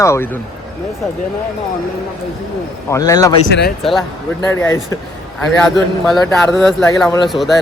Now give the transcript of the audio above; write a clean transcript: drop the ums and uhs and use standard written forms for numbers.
भाऊ इथून? नाही, सध्या नाही ना, ऑनलाईनला पैसे नाही. ऑनलाईनला पैसे नाही. चला, good night guys. आम्ही अजून मला वाटतं अर्धा तास लागेल आम्हाला शोधायला.